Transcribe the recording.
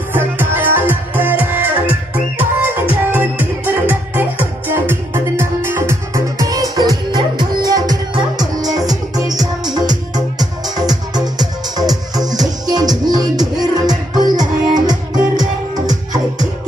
सताया न करे। मान जाओ देवर न ते हो जागी बदनामी। एकली मैं बोलिया करना बोले सबके शामी। देखे झुल्ली घेर में बुलाया न करे। हाय।